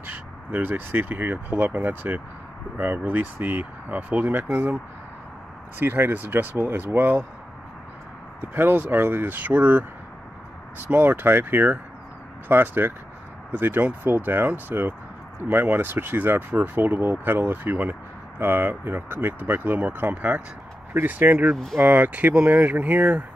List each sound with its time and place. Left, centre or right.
0.0 s speech: right
5.8 s speech: right
8.4 s speech: right